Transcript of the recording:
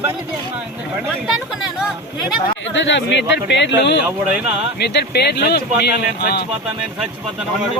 వద్దనుకున్నాను నేనే. మీ ఇద్దరు పేర్లు. ఎవడైనా మీ ఇద్దరు పేర్లు. చచ్చిపోతాను, నేను చచ్చిపోతాను, నేను చచ్చిపోతాను. వాడు.